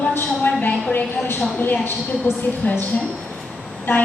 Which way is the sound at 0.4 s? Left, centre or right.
Left.